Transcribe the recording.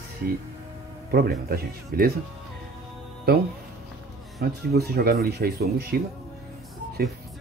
Esse problema, tá, gente? Beleza? Então, antes de você jogar no lixo aí sua mochila, você